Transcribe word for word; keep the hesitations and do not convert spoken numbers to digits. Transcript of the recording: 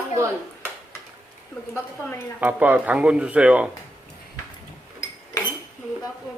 당근. Magbago pa man ako. 아빠 당근 주세요. Magbago.